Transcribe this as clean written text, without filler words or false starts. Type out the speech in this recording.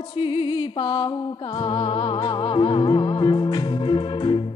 去报告。